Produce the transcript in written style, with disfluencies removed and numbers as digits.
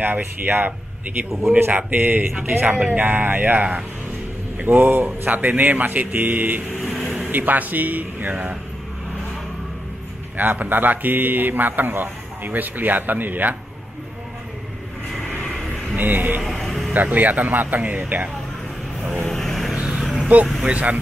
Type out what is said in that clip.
Ya wis siap. Iki bumbune sate, iki sambelnya ya. Iku sate ini masih dikipasi ya. Ya, bentar lagi mateng kok. Ini wis kelihatan nih ya. Nih, udah kelihatan mateng ya. Oh, empuk wisan.